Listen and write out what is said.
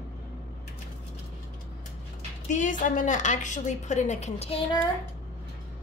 These I'm gonna actually put in a container.